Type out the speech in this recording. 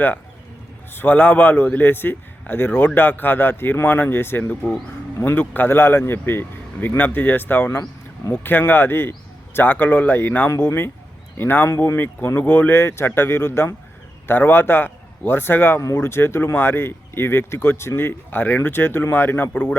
స్వలాభాలు వదిలేసి అది రోడ్డా కాదా తీర్మానం చేసేందుకు ముందుకు కదలాలని చెప్పి విజ్ఞప్తి చేస్తూ ఉన్నాం. ముఖ్యంగా అది చాకలోళ్ళ ఇనాం భూమి కొనుగోలే చట్టవిరుద్ధం. తర్వాత వరుసగా 3 చేతులు మారి ఈ వ్యక్తికి వచ్చింది. ఆ 2 చేతులు మారినప్పుడు కూడా.